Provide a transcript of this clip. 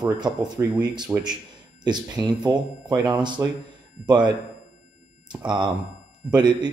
For a couple, 3 weeks, which is painful, quite honestly. But